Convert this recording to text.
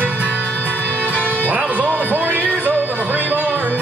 When I was only 4 years old, I'm a freeborn.